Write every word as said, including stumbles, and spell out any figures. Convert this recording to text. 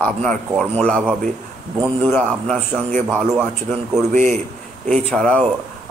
আপনার কর্মলাভ হবে, বন্ধুরা আপনার সঙ্গে ভালো আচরণ করবে। এছাড়াও।